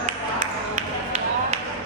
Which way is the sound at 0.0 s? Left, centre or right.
Right.